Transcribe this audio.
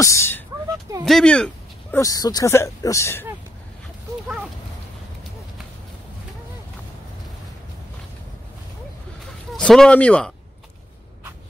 し、デビュー。よし、そっち貸せ。よし。その網は。